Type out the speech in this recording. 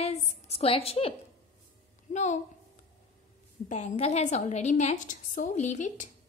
Has square shape? No. Bangle has already matched, so leave it.